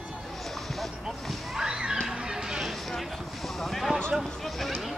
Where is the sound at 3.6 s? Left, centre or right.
Centre.